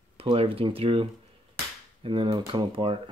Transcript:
Pull everything through, and then it'll come apart.